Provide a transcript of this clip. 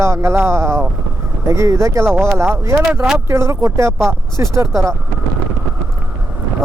ಹಂಗೆಲ್ಲ ಹೇಗೆ ಇದಕ್ಕೆಲ್ಲ ಹೋಗಲ್ಲ. ಏನೋ ಡ್ರಾಪ್ ಕೇಳಿದ್ರು ಕೊಟ್ಟೆಪ್ಪ, ಸಿಸ್ಟರ್ ಥರ.